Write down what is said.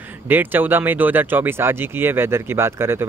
Date 14 मई 2024 आज ही की है। वेदर की बात करें तो।